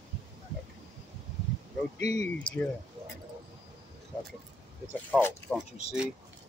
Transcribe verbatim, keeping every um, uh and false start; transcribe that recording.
Fucking Rhodesia. Fucking, it's a cult, don't you see?